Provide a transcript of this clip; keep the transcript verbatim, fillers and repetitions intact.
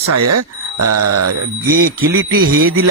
අය ගේ කිලිටි හේදිලා.